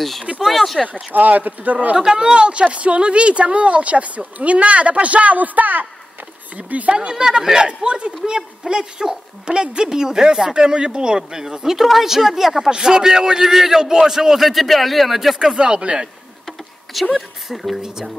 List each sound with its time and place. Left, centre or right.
0.5 s a man's voice: centre
0.8 s speech: right
2.0 s speech: centre; by 5.9 s right
6.5 s speech: right
6.9 s a woman's voice: right
10.5 s a woman's voice: right
11.6 s speech: centre
14.4 s a man's voice: centre
15.5 s speech: right
16.4 s a sound: centre
17.5 s a man's voice: centre